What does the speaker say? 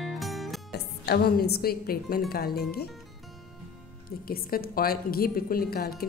बस अब हम इसको एक प्लेट में निकाल लेंगे। देखिए इसका ऑयल घी बिल्कुल निकाल के।